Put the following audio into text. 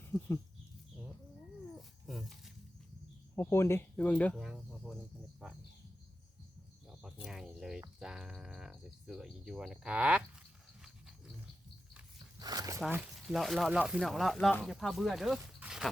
หัวโพนเด้ ไปเบิ่งเด้อ ยัง หัวโพนยังบ่ได้ไป ดอกบักใหญ่เลยจ้า สวยๆ ยั่วๆ นะคะ ไป เลาะ เลาะ เลาะ พี่น้อง เลาะ เลาะ อย่าพาเบื่อเด้อ